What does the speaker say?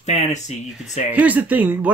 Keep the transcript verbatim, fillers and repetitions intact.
fantasy, you could say. Here's the thing. What